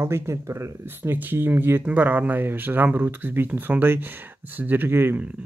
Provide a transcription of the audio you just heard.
Дейтін еді, бір үстіне киім киетін бар арнайы, жаңбыр өткізбейтін, сондай сіздерге.